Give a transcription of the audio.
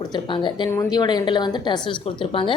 கொடுத்துருப்பாங்க. தென் முந்தியோட எண்டில் வந்து டசல்ஸ் கொடுத்துருப்பாங்க.